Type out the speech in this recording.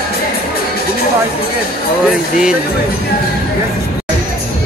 Bumili ba kayo ticket? Oy, deal. Yes.